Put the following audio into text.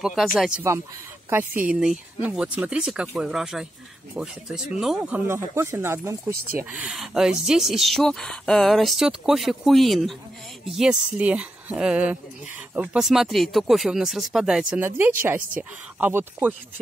Показать вам кофейный. Ну вот, смотрите, какой урожай кофе. То есть много-много кофе на одном кусте. Здесь еще растет кофе Куин. Если посмотреть, то кофе у нас распадается на две части, а вот кофе